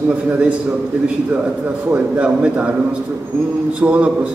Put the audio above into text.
Fino adesso è riuscito a tirare fuori da un metallo un suono così.